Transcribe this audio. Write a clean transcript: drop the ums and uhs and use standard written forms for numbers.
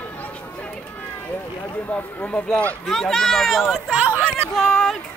Y'all get my vlog. Y'all get my vlog. What's up? Vlog.